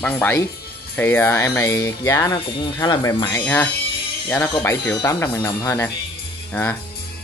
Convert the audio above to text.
Băng 7 thì em này giá nó cũng khá là mềm mại ha. Giá nó có 7.800.000 đồng thôi nè.